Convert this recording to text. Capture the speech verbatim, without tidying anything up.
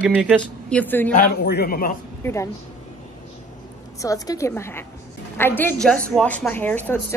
Give me a kiss. You have food in your mouth? I have Oreo in my mouth. You're done. So let's go get my hat. I did just wash my hair, so it's still